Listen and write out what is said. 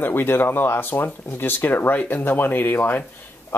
That we did on the last one, and just get it right in the 180 line.